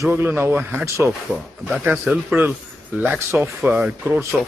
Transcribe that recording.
ನಿಜವಾಗ್ಲೂ ನಾವು hats off, that has helped lakhs of crores of.